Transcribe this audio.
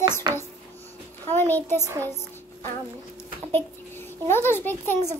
How I made this was a big, you know those big things of